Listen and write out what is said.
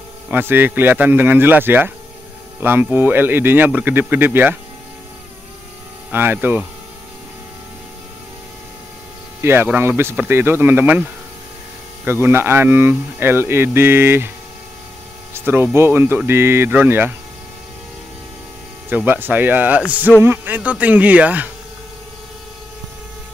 Masih kelihatan dengan jelas ya. Lampu LED-nya berkedip-kedip ya. Nah, itu. Ya, kurang lebih seperti itu teman-teman. Kegunaan LED strobo untuk di drone ya. Coba saya zoom, itu tinggi ya.